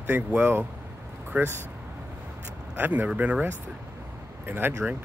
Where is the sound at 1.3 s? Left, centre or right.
Centre.